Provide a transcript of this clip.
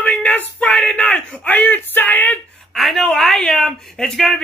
Coming this Friday night. Are you excited? I know I am. It's gonna be.